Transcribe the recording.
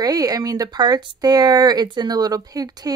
Great. I mean, the part's there. It's in the little pigtail.